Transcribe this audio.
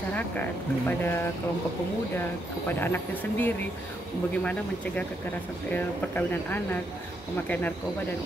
Masyarakat, kepada kelompok pemuda, kepada anaknya sendiri, bagaimana mencegah kekerasan, perkawinan anak, pemakaian narkoba dan.